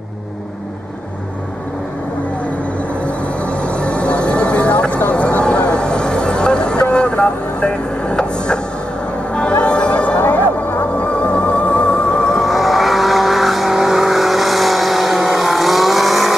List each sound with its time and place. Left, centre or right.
3.0 s music: left
10.1 s music: left
12.4 s vehicle: centre